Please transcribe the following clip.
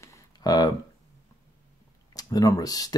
The number of